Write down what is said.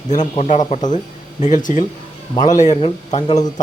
தினம் கொண்டாடப்பட்டது. நிகழ்ச்சியில் மழலையர்கள் தங்களது.